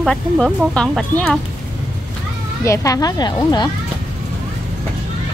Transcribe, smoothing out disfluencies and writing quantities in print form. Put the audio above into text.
Bịch hôm bữa mua còn bịch nhé không? Về pha hết rồi uống nữa.